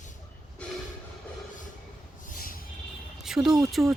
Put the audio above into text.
শুধু উঁচু।